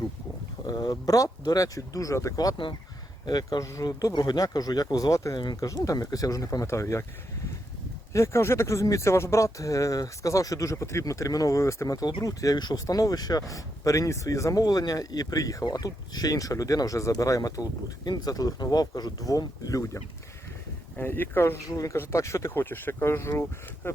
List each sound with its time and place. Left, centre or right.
0.7 s speech: left
3.8 s speech: left
8.1 s speech: left
20.9 s speech: left